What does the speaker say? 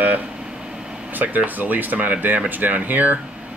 Looks like there's the least amount of damage down here.